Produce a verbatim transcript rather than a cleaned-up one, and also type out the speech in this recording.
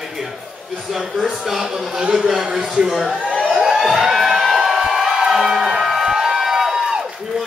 Idea. This is our first stop on the LEGO Drag Race Tour. Uh, we want